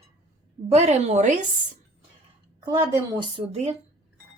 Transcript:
Беремо рис, кладемо сюди.